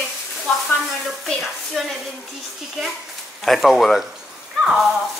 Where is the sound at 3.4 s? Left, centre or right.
Centre.